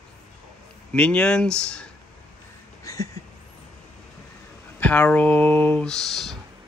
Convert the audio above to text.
Minions. Apparels.